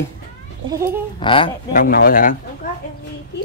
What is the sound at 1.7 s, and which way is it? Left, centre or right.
Speech, left.